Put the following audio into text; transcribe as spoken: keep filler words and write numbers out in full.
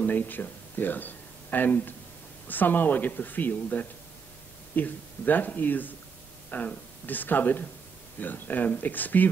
Nature. Yes. And somehow I get the feel that if that is uh, discovered, Yes. um, experienced,